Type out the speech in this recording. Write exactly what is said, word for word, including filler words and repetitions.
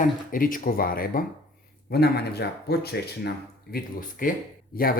Річкова риба. Вона в мене вже почищена від луски. Я